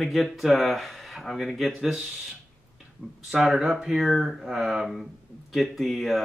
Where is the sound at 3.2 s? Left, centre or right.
Centre.